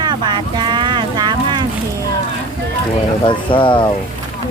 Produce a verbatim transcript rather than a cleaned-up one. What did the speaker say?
บาทจ้าสามห้าสิบ ถ้วยละเศร้า